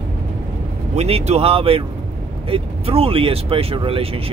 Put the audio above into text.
We need to have a truly special relationship.